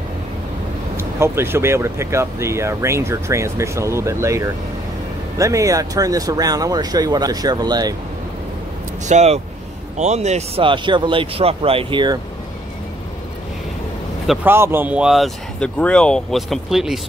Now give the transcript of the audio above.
Hopefully she'll be able to pick up the Ranger transmission a little bit later. Let me turn this around. I want to show you what the Chevrolet. So on this Chevrolet truck right here, the problem was the grill was completely